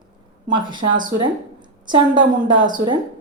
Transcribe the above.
Mahishasuran, Chandamundasuran,